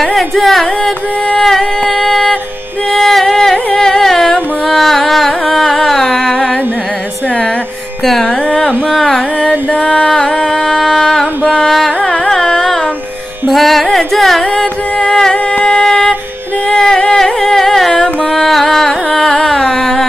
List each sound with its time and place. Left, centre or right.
0.0 s carnatic music: centre
1.9 s a sound: centre
2.9 s carnatic music: centre
8.0 s music: centre
8.5 s carnatic music: centre
10.0 s music: centre
11.6 s carnatic music: centre
14.6 s music: centre
15.6 s a sound: centre
16.7 s music: centre